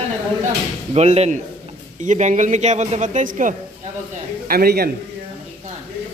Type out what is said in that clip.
Golden. ये बंगाल में क्या बोलते पता है इसको? क्या बोलते हैं? अमेरिकन।